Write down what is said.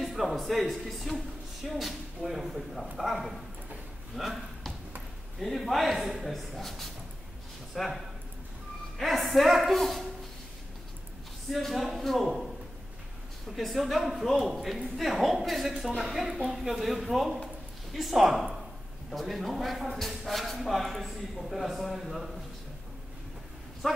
Disse para vocês que se o erro foi tratado, né, ele vai executar esse cara, tá certo? Exceto se eu der um throw. Porque se eu der um throw, ele interrompe a execução naquele ponto que eu dei o throw e some. Então ele não vai fazer esse cara aqui embaixo, essa operação realizada por sucesso. Só